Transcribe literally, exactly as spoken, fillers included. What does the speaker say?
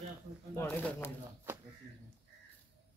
پانی کرنا۔